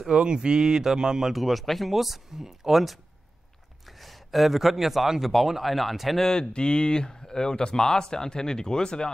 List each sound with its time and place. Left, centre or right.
0.1 s speech: right
1.3 s speech: centre
4.0 s a man's voice: centre
6.2 s speech: centre
6.5 s speech: left